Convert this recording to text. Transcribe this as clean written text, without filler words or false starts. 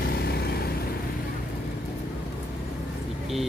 Iki.